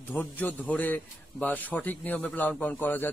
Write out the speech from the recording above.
ধৈর্য ধরে বা সঠিক নিয়মে লালন পালন করা যায়।